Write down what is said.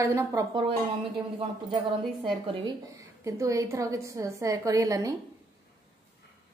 ଦିନ proper we mummy କେମିତି କ'ଣ ପୂଜା କରନ୍ତି ସେୟାର କରିବି, କିନ୍ତୁ ଏଇଥର କିଛି ସେୟାର କରିହେଲାନି।